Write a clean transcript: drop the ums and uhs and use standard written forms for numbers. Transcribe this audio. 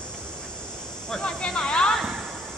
喂，借埋啊！